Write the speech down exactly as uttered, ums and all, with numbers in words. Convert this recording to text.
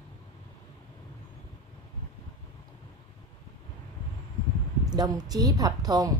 Đồng chí Phập Thùng.